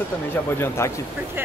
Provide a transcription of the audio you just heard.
Eu também já vou adiantar que... Porque